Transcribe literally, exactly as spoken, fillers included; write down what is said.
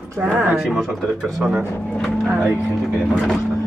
Claro. Máximo son tres personas. Ah. Hay gente que no le gusta.